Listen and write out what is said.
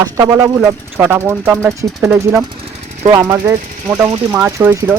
5টা বলা ভুল, 6টা পর্যন্ত আমরা ছিপ ফেলেছিলাম। তো আমাদের মোটামুটি মাছ হয়েছিল।